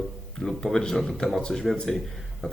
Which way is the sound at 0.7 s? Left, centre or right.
Centre.